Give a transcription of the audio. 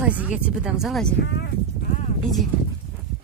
Залази, я тебе дам, залази. Иди.